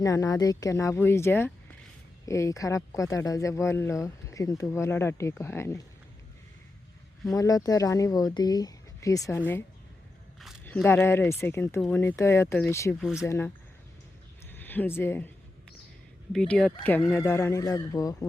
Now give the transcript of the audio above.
না না দেখে না বুঝা এই খারাপ কথাটা যে বললো, কিন্তু বলাটা ঠিক হয়নি। মূলত রানী বৌদি পিছনে দাঁড়ায় রয়েছে, কিন্তু উনি তো এত বেশি বুঝে না যে ভিডিওত কেমনে দাঁড়ানি লাগবো।